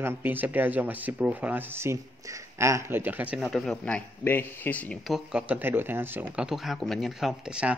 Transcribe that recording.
Rifampin, ceftriaxone và ciprofloxacin. A. Lựa chọn kháng sinh nào trong trường hợp này? B. Khi sử dụng thuốc có cần thay đổi thời gian sử dụng các thuốc khác của bệnh nhân không? Tại sao?